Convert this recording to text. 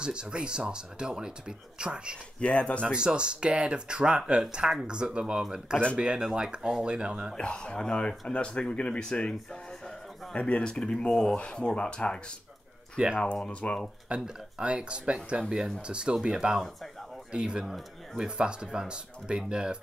It's a resource and I don't want it to be trashed. Yeah, that's And I'm so scared of tags at the moment because NBN are like all in on it. Oh, I know, and that's the thing we're going to be seeing. NBN is going to be more about tags from now on as well. And I expect NBN to still be about, even with Fast Advance being nerfed.